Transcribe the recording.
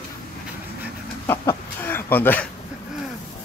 ほんで。